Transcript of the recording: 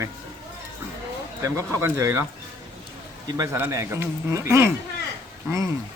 แต่มันก็เข้ากันเฉยเนาะ กินใบสะระแหน่กับก๋วยเตี๋ยว อืม